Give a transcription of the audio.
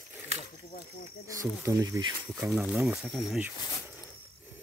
Soltando os bichos. Caiu na lama, sacanagem.